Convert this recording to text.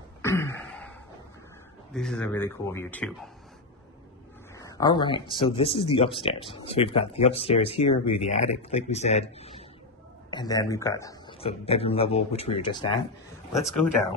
This is a really cool view too. All right, so this is the upstairs. So we've got the upstairs here, we have the attic, like we said, and then we've got the bedroom level, which we were just at. Let's go down.